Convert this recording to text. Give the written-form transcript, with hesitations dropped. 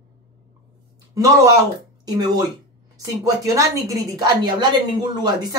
No lo hago y me voy. Sin cuestionar ni criticar ni hablar en ningún lugar. Dice.